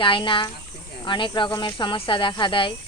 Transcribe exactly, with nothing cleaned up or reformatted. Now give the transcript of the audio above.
চায় না, অনেক রকমের সমস্যা দেখা দেয়।